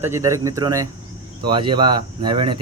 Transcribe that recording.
માતાજી દરેક મિત્રોને. તો આજે એવા નાવેણીથી.